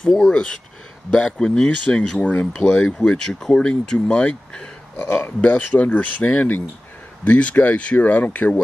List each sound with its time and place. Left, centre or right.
0.0 s speech: centre; by 8.5 s left